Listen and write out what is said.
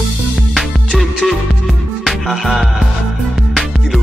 Check, check. Haha. Kí ló.